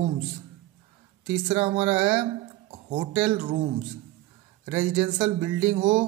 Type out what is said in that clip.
तीसरा हमारा है hotel rooms, residential building हो।